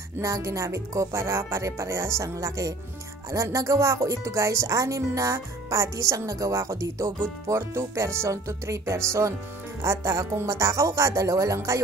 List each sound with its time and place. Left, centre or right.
0.2 s speech: right